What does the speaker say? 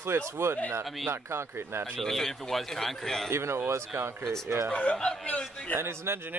It's wood, not concrete, naturally. I mean, even if it was concrete. Even if it was concrete, yeah. And he's an engineer.